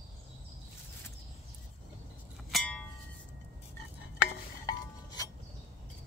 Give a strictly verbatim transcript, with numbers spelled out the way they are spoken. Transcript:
(no speech)